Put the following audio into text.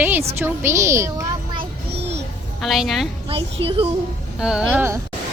It's too big. I want my feet. อะไรนะ My shoe. เออ